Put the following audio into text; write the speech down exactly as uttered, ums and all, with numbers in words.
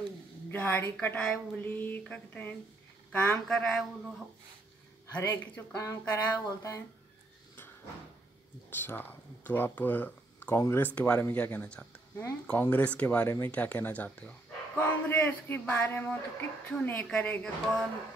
झाड़ी कटाए बोली कहते हैं, काम कराए बोलो, हर एक जो काम कराए बोलता है। अच्छा, तो आप कांग्रेस के बारे में क्या कहना चाहते हो? हैं? कांग्रेस के बारे में क्या कहना चाहते हो? कांग्रेस के बारे में तो किच्छू नहीं करेगा कौन।